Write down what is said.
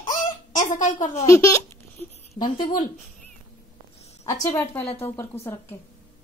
ऐसा क्या कर रहा है? ढंग से बोल, अच्छे बैठ पहले तो ऊपर कुछ रख के।